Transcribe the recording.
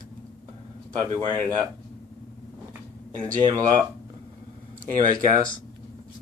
Probably wearing it out in the gym a lot. Anyways, guys.